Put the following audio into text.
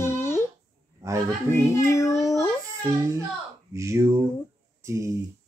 I repeat, U C U T.